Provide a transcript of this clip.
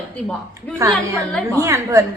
ติบอกอยู่เฮียนเพิ่นเลย อยู่เฮียนเพิ่น